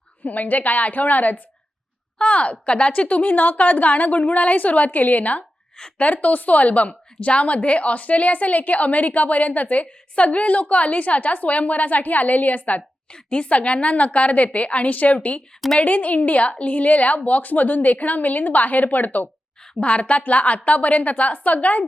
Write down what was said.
म्हणजे काय आठवणारच. हा, कदाचित तुम्ही न कळत गाणं गुणगुणायलाही सुरुवात केली आहे ना? तर तोच तो अल्बम ज्यामध्ये ऑस्ट्रेलिया से लेके अमेरिकापर्यंतचे सगळे लोक अलिशाच्या स्वयंवरासाठी आलेली असतात. ती सगळ्यांना नकार देते आणि शेवटी मेड इन इंडिया लिहिलेल्या बॉक्समधून देखणा मिलिंद बाहेर पडतो. भारतातला आतापर्यंतचा सगळ्यात